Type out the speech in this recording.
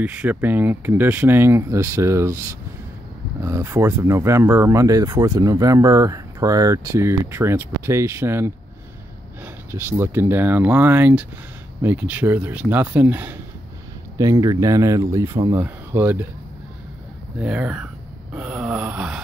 Shipping conditioning. This is 4th of November, Monday the 4th of November, prior to transportation. Just looking down lines, making sure there's nothing dinged or dented, leaf on the hood there.